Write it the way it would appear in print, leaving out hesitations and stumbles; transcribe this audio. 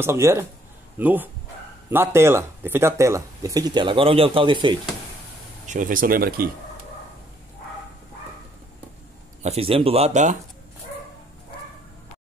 Sabe onde era? Na tela. Defeito da tela. Defeito de tela. Agora onde é o tal defeito? Deixa eu ver se eu lembro aqui. Nós fizemos do lado da...